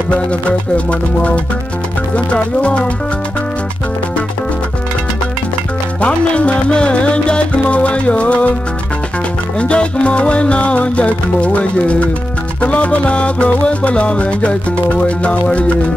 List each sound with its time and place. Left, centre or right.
0.1 s music: left
5.9 s music: left
9.6 s music: left